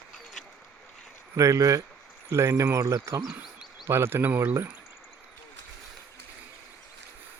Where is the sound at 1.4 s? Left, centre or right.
Right.